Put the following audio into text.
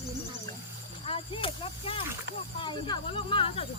อาชีพรับจ้างทั่วไป ว่าลงมา